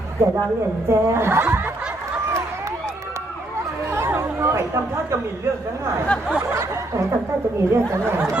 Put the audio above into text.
อย่าล้อเลียนแจ้ ไปทำท่าจะมีเรื่องจังไง แต่ทำท่าจะมีเรื่องจังไง